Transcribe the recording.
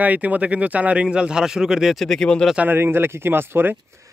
ইতিমধ্যে কিন্তু চানা রিং জাল ধারা শুরু করে দিয়েছে। দেখি বন্ধুরা চানা রিং জালে কি কি মাছ পড়ে।